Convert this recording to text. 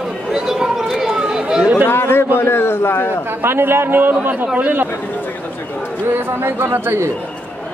पानी ल्याएर निभाउनु पर्छ कसले। यो ऐसा नहीं करना चाहिए।